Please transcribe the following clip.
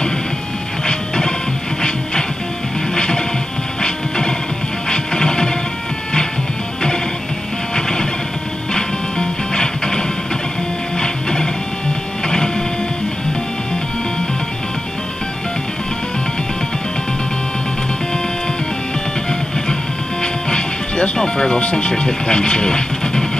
See, that's no fair. Those things should hit them too.